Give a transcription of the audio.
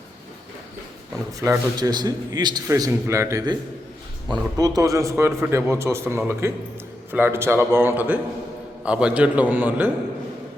మనకు ఫ్లాట్ వచ్చేసి east facing flat ఇది. మనకు 2000 square feet above చూస్తున్న వాళ్ళకి ఫ్లాట్ చాలా బాగుంటుంది. ఆ బడ్జెట్లో ఉన్న వాళ్ళే.